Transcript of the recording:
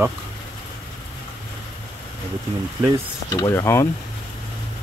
Everything in place, the wire on.